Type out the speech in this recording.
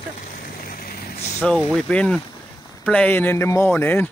So we've been playing in the morning.